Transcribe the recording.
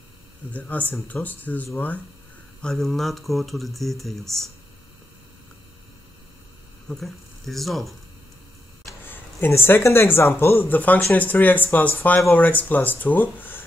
the asymptotes. This is why I will not go to the details. Okay, this is all. In the second example, the function is 3x plus 5 over x plus 2.